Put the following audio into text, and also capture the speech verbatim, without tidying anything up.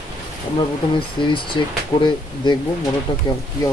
আমরা প্রথমে series check করে দেখব মোটরটা কী।